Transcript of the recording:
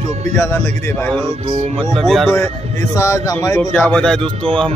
भी ज्यादा लग रही है भाई लोग। और दो मतलब यार, ऐसा हमारे तुमको क्या बताए दोस्तों, हम।